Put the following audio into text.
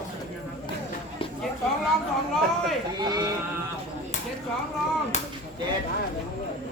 72ลอง200 72ลอง 7